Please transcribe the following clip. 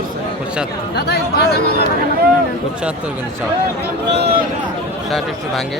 75, 75 কিন্তু চাও, 60 একটু ভাঙে।